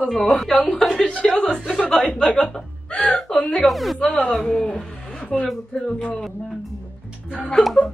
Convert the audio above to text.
양말을 씌워서 쓰고 다니다가 언니가 불쌍하다고 돈을 보태줘서.